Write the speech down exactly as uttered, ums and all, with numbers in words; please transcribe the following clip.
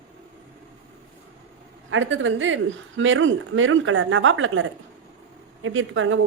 அடுத்தது வந்து maroon maroon colour, நவாப்பழ colour. எப்படி இருக்கு பாருங்க.